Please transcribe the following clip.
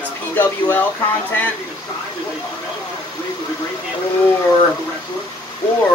PWL content, or